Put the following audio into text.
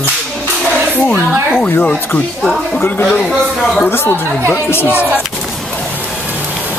Oh yeah, it's good. Oh, I gotta get another one. Oh, this one's even better. This is.